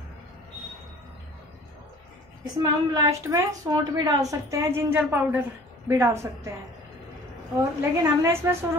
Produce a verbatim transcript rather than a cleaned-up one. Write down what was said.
इसमें हम लास्ट में सौंठ भी डाल सकते हैं, जिंजर पाउडर भी डाल सकते हैं, और लेकिन हमने इसमें शुरू।